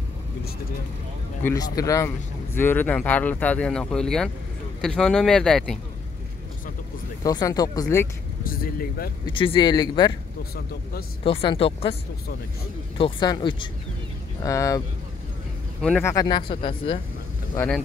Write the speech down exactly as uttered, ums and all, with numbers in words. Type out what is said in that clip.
Gulishtirgan. Gulishtiram zo'ridan parlatadigandan qo'yilgan. Telefon nomerini ayting. To'qson to'qqizlik. To'qson to'qqizlik uch yuz ellik bir uch yuz ellik bir to'qson to'qqiz to'qson to'qqiz to'qson uch. To'qson uch. Buni faqat naqd sotasiz, variant.